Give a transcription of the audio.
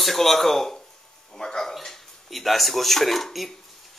Você coloca o macarrão e dá esse gosto diferente. E